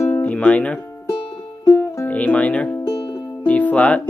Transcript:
B minor, A minor, B flat.